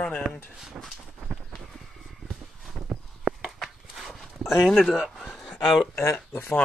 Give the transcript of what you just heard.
Front end. I ended up out at the farm.